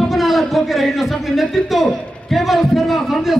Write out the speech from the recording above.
सपनालाई बोकेर हिँड्न सक्ने नेतृत्व केवल शेरबहादुर।